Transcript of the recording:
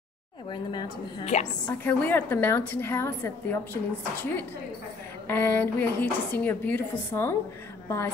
Yeah, we're in the Mountain House. Yeah. Okay, we are at the Mountain House at the Option Institute, and we are here to sing you a beautiful song by